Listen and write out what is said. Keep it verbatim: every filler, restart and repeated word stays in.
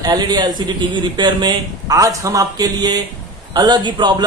L E D L C D T V repair में आज हम आपके लिए अलग ही प्रॉब्लम।